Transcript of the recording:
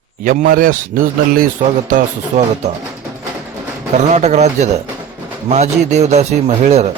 MRS ನ್ಯೂಸ್ನಲ್ಲಿ ಸ್ವಾಗತ ಸುಸ್ವಾಗತ. ಕರ್ನಾಟಕ ರಾಜ್ಯದ ಮಾಜಿ ದೇವದಾಸಿ ಮಹಿಳೆಯರ.